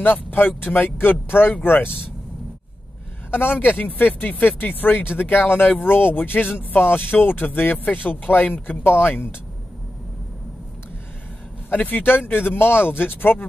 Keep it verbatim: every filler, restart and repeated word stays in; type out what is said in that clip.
Enough poke to make good progress. And I'm getting fifty fifty-three to the gallon overall, which isn't far short of the official claimed combined. And if you don't do the miles, it's probably